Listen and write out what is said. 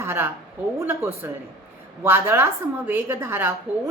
धारा होऊन कोसळणे, वादळासम वेगधारा होऊन.